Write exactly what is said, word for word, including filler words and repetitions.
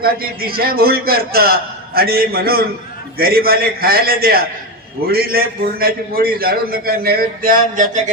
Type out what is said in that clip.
लोकांची दिशाभूल करता आणि म्हणून गरीबाले खायला द्या. होळीले पुरणाची पोळी जाळू नका. नैवेद्यान ज्याच्या.